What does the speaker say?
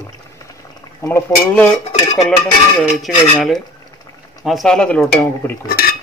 നമ്മൾ ഫുള്ള് കുക്കറിലോട്ട് വേവിച്ച് കഴിഞ്ഞാൽ മസാല അതിലോട്ട് നമുക്ക് പിടിക്കില്ല.